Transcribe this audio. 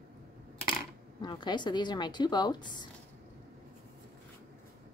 Okay, so these are my two boats.